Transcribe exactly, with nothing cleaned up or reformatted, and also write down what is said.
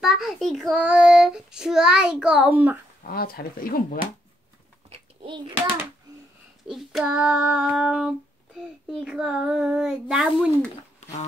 아빠, 이거 주아, 이거 엄마. 아, 잘했어. 이건 뭐야? 이거 이거 이거 나뭇잎. 아.